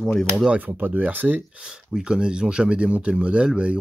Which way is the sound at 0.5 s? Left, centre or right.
Right.